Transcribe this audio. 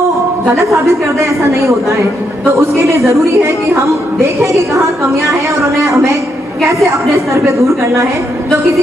गलत साबित कर दें, ऐसा नहीं होता है। तो उसके लिए ज़रूरी है कि हम देखें कि कहाँ कमियां हैं और उन्हें हमें कैसे अपने स्तर पे दूर करना है। तो किसी